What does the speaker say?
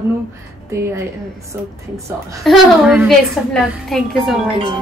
نوں تے so thanks all. Best of luck, thank you so much.